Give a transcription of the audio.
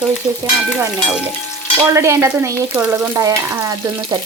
ഒഴിച്ച് വെച്ചാൽ അധികം എണ്ണയാവില്ലേ. ഓൾറെഡി അതിന്റെ അകത്ത് നെയ്യൊക്കെ ഉള്ളതുകൊണ്ട് അതൊന്ന് സെറ്റ്.